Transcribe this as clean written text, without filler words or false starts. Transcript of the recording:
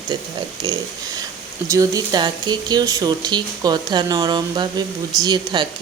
থাকে। যদি তাকে কেউ সঠিক কথা নরমভাবে বুঝিয়ে থাকে।